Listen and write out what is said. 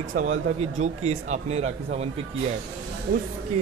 एक सवाल था कि जो केस आपने राखी सावंत पे किया है, उस।